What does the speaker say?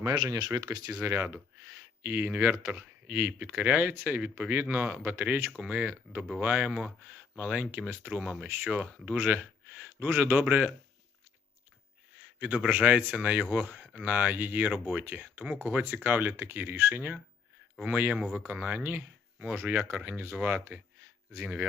Обмеження швидкості заряду. І інвертор їй підкоряється, і відповідно батареєчку ми добиваємо маленькими струмами, що дуже, дуже добре відображається на її роботі. Тому, кого цікавлять такі рішення, в моєму виконанні можу як організувати з інвертором.